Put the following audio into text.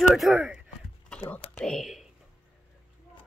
Your turn. Feel the pain.